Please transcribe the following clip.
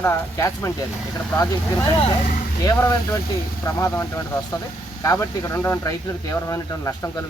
Catchment area ఇక్కడ project కింద కడితే తీవ్రమైనటువంటి ప్రమాదం అటువంటిది వస్తుంది. కాబట్టి ఇక్కడ ఉన్నటువంటి రైతులకు తీవ్రమైనటువంటి నష్టం కలుగుతుంది.